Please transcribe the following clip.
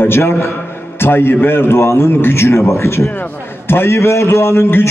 Bakacak, Tayyip Erdoğan'ın gücüne bakacak. Tayyip Erdoğan'ın gücü.